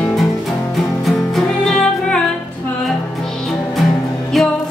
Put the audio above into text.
Whenever I touch your